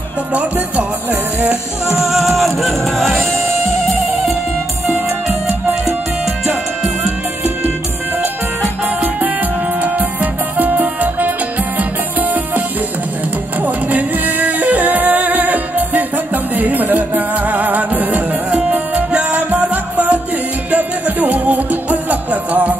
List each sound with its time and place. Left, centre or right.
0.3 s music: right
2.0 s music: centre
10.6 s music: right
13.8 s music: right
18.5 s music: centre